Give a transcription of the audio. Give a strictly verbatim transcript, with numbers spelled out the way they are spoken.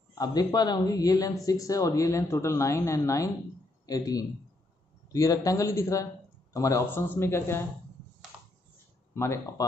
आप देख पा रहे होंगे ये लेंथ सिक्स है और ये length total nine and nine eighteen, तो ये रेक्टेंगल ही दिख रहा है। तो हमारे ऑप्शंस में क्या क्या है, हमारे।